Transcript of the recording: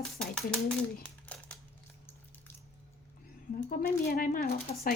ใส่ไปเลย แล้วก็ไม่มีอะไรมากเราก็ใส่